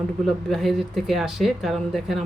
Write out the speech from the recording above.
গুলো বাইরের থেকে আসে, কারণ দেখেন।